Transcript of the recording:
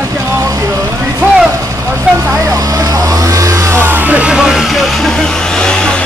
你错了，晚上才有。